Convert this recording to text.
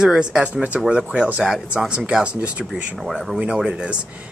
These are his estimates of where the quail's at. It's on some Gaussian distribution or whatever. We know what it is.